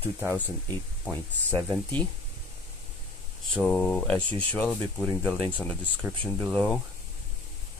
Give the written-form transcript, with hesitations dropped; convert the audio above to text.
2008.70. So as usual, I'll be putting the links on the description below.